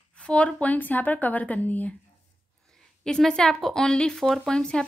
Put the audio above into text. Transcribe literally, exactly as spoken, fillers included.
Four poems यहाँ पर cover करनी है। इसमें से आपको only four poems यहाँ।